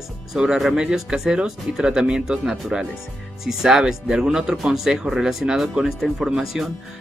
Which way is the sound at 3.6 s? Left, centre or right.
Centre.